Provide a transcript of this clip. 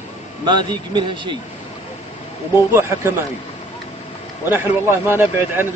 ما ذيق منها شيء، وموضوعها كما هي. ونحن والله ما نبعد عن.